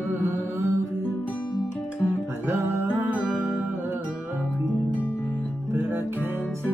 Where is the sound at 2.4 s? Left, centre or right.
Right.